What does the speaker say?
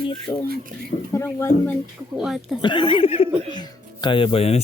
Nito. Parang 1 month ko po ata. Kaya ba yan?